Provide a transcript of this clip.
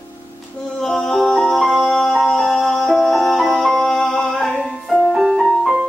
Life.